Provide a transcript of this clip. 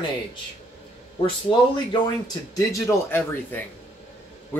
Age. We're slowly going to digital everything.